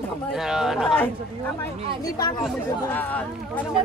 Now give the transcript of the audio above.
Ano? Di ba?